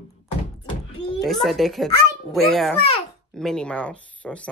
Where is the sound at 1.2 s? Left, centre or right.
Centre.